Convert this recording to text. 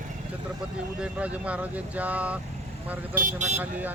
छत्रपती उदयनराजे महाराज यांच्या मार्गदर्शनाखाली.